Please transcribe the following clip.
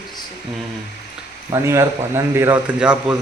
மணி வேறு 12:25 போகுது.